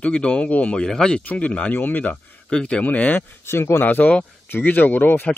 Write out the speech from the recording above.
메뚜기도 오고 뭐 여러 가지 충들이 많이 옵니다. 그렇기 때문에 심고 나서 주기적으로.